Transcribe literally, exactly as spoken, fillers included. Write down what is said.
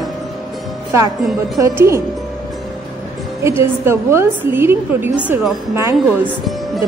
Fact number thirteen. It is the world's leading producer of mangoes. The